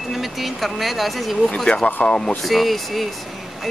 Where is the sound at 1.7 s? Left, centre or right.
Left.